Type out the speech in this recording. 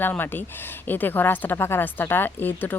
লাল মাটি। এই দেখো রাস্তাটা, ফাঁকা রাস্তাটা, এই দুটো।